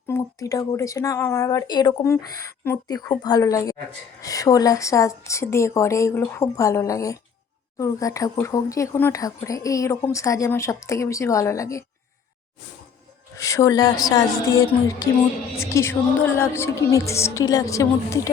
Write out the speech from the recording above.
মূর্তিটা করেছে না, আমার আবার এরকম মূর্তি খুব ভালো লাগে। শোলা সাজ দিয়ে করে, এগুলো খুব ভালো লাগে। দুর্গা ঠাকুর হোক, যে কোনো ঠাকুরে এইরকম সাজ আমার সবথেকে বেশি ভালো লাগে। শোলা সাজ দিয়ে কি সুন্দর লাগছে, কি মিষ্টি লাগছে মূর্তিটা।